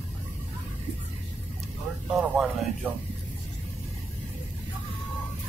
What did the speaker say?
Вроде нормально идем.